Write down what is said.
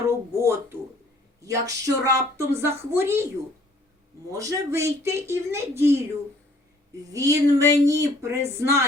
Роботу. Якщо раптом захворію, може вийти і в неділю. Він мені призначив.